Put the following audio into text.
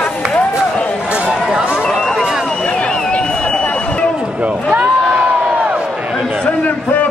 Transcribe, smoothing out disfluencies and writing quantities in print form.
Go. And send him for.